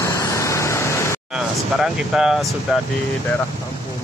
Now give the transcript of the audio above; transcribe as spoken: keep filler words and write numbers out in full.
Nah, sekarang kita sudah di daerah Kampung.